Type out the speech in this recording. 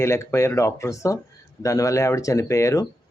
చేయలేకపోయారు డాక్టర్స్. దానివల్ల ఆవిడ చనిపోయారు.